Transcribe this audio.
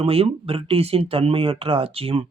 பிரிட்டிஷின் தன்மையற்ற ஆட்சியும்.